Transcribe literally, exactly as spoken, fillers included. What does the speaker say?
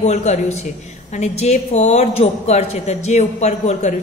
Goal કર્યું છે અને જે ફોર જોકર છે, તો જે ઉપર ગોલ કર્યું.